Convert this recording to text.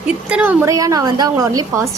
இத்தனை முறையாக நான் வந்து அவங்க ஒன்லி பாசிட்டிவ்.